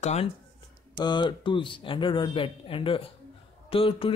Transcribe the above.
Can't tools android.bat and so today.